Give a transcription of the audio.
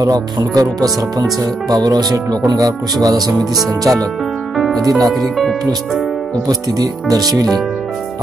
राव फुंडकर उपसरपंच, बाबुराव शेठ लोखंडकार कृषी बाजार समिती संचालक आदी नागरिक उपस्थिती दर्शविली.